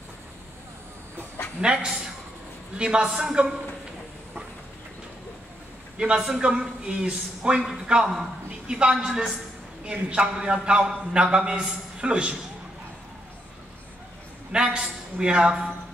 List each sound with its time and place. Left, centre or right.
1.6 s a man's voice: centre
3.1 s a man's voice: centre
5.9 s a man's voice: centre
14.5 s a man's voice: centre